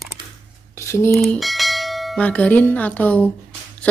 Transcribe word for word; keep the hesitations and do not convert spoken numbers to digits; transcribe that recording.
Di sini margarin atau